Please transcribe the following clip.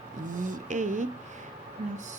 2a.